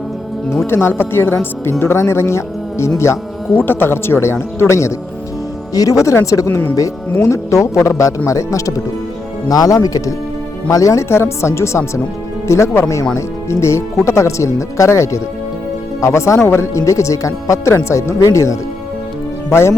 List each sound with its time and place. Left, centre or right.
0.7 s speech: left